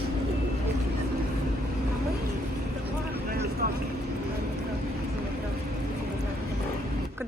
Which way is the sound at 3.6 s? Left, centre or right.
Right.